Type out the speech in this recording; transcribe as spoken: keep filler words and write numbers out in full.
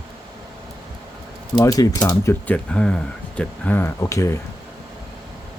ร้อยสี่สามจุดเจ็ดห้าเจ็ดห้าโอเค